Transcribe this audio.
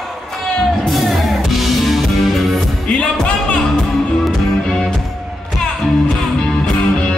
Y la palma.